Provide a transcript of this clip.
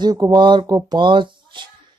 राजीव कुमार को 5।